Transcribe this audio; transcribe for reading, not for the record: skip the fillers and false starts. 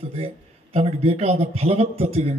ತನಗೆ ಬೇಕಾದ ಫಲವತ್ತತೆಯನ್ನು.